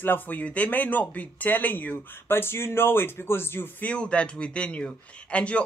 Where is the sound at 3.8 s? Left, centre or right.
Centre.